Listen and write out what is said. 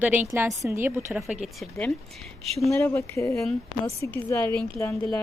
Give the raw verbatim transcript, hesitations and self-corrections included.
Da renklensin diye bu tarafa getirdim. Şunlara bakın. Nasıl güzel renklendiler.